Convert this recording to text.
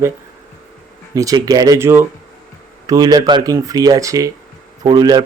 নিচে গ্যারেজও, two wheeler parking free আছে, four wheeler.